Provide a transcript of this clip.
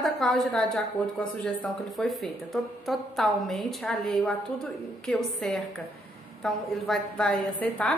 Cada qual agirá de acordo com a sugestão que lhe foi feita, totalmente alheio a tudo que o cerca. Então, ele vai aceitar,